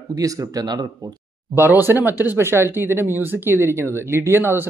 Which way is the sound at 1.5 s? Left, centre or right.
Right.